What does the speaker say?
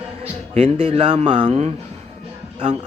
Hindi lamang ang